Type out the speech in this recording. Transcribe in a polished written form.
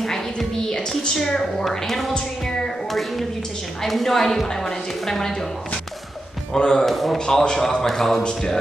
I'd either be a teacher or an animal trainer or even a beautician. I have no idea what I want to do, but I want to do them all. I want to polish off my college debt.